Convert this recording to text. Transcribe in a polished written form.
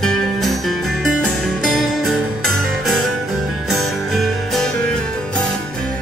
(no speech)